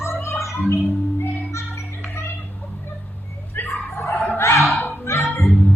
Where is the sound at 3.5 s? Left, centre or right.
Left.